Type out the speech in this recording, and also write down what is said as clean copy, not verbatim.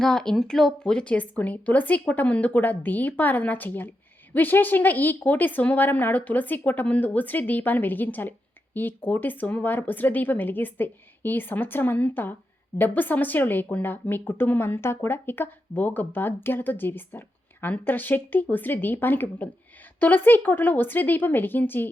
ఇంట్లో పూజ చేసుకుని తులసి కోట ముందు కూడా దీపారాధన చేయాలి. విశేషంగా ఈ కోటి సోమవారం నాడు తులసి కోట ముందు ఉసిరి దీపాన్ని వెలిగించాలి. ఈ కోటి సోమవారం ఉసిరి దీపం వెలిగిస్తే ఈ సంవత్సరం అంతా డబ్బు సమస్యలు లేకుండా మీ కుటుంబం అంతా కూడా ఇక భోగ భాగ్యాలతో జీవిస్తారు. అంతర్శక్తి ఉసిరి దీపానికి ఉంటుంది. తులసి కోటలో ఉసిరి దీపం వెలిగించి.